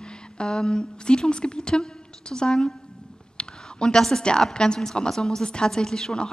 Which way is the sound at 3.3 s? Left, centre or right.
Centre.